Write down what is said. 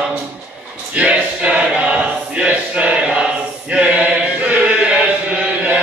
Jeszcze raz, jeszcze raz, niech żyje, żyje.